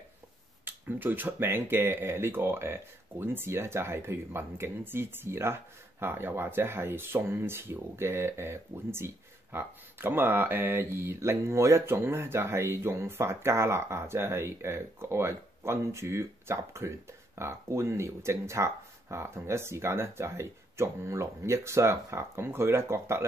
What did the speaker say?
咁最出名嘅呢個管治咧，就係譬如文景之治啦，嚇，又或者係宋朝嘅管治嚇。咁啊而另外一種咧就係用法家啦，啊，即係所謂君主集權啊，官僚政策啊，同一時間咧就係重農抑商嚇。咁佢咧覺得咧。